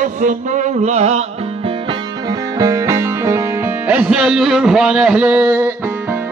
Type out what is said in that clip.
Olsun nurla. Ezel irfan ehli.